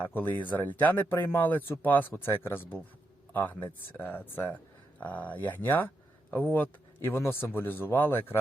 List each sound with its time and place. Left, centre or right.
0.1 s a man's voice: left